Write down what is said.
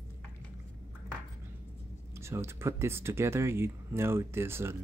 So to put this together, you know there's a